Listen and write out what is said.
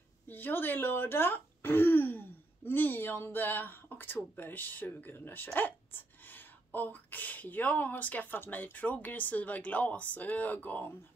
Ja, det är lördag 9 oktober 2021. Och jag har skaffat mig progressiva glasögon.